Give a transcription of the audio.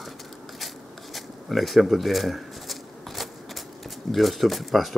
Un exemplu de biostop pastoral.